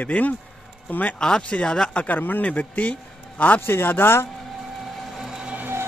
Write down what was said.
दिन, तो मैं आपसे ज़्यादा अकर्मण्य व्यक्ति, आपसे ज़्यादा।